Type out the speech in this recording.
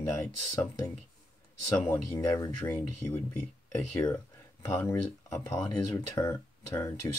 Knight, someone he never dreamed he would be, a hero. Upon his return to